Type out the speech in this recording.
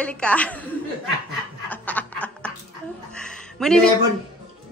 ริกา มื้อนี้ แม่เพิ่น